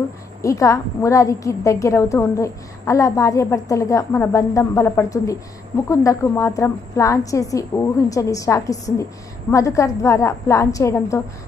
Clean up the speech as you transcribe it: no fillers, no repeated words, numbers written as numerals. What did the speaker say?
ఇక మురారికి దగ్గరవుతూ ఉంది. అలా భార్యాభర్తలుగా మన బంధం బలపడుతుంది. ముకుందకు మాత్రం ప్లాన్ చేసి ఊహించని షాకిస్తుంది. మధుకర్ ద్వారా ప్లాన్ చేయడంతో.